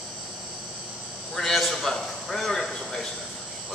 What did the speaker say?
We're going to add some vodka. We're going to put some ice in there first.